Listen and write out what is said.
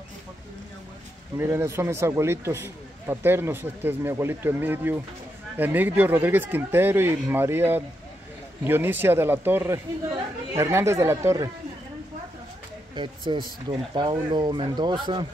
Miren, esos son mis abuelitos paternos. Este es mi abuelito Emigdio Rodríguez Quintero y María Dionisia de la Torre, Hernández de la Torre. Este es don Paulo Mendoza.